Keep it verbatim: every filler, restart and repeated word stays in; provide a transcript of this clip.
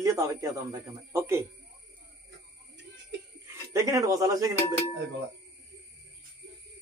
വലിയ തവയ്ക്കകത്താണ് ഉണ്ടാക്കുന്നത്. ഓക്കെ, എങ്ങനെയുണ്ട് മസാല ദോശ? എങ്ങനെയുണ്ട്? അത് കൊള്ളാം.